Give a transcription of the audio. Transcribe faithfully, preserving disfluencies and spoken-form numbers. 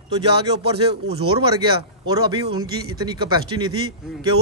तो जाके ऊपर से वो जोर मर गया और अभी उनकी इतनी कैपेसिटी नहीं थी कि वो।